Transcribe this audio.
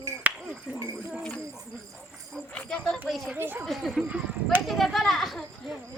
द्या चला पैसे, पैसे द्या चला.